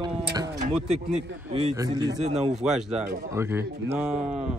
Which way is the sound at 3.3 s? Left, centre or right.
Centre.